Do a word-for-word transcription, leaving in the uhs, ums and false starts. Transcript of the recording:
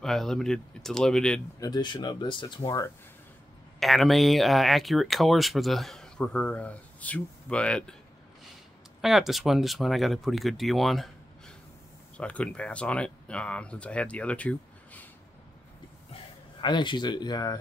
Uh, limited, it's a limited edition of this. That's more anime uh, accurate colors for the for her uh, suit, but I got this one. This one I got a pretty good deal on, so I couldn't pass on it um, since I had the other two. I think she's a uh,